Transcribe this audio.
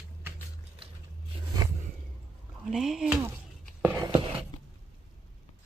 พอแล้ว